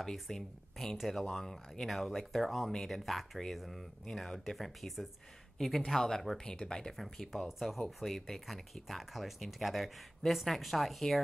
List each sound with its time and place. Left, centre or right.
0.0 s speech: centre